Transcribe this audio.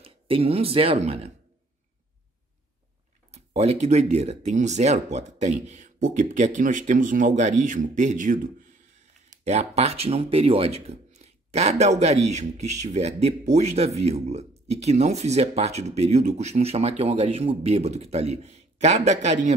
Tem um zero, mané. Olha que doideira. Tem um zero, Pota? Tem. Por quê? Porque aqui nós temos um algarismo perdido. É a parte não periódica. Cada algarismo que estiver depois da vírgula e que não fizer parte do período, eu costumo chamar que é um algarismo bêbado que está ali. Cada carinha